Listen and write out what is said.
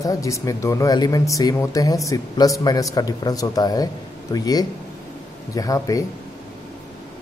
था जिसमें दोनों एलिमेंट सेम होते हैं, सिर्फ प्लस माइनस का डिफरेंस होता है। तो ये यहाँ पे।